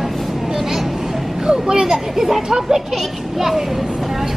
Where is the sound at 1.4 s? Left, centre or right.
Right.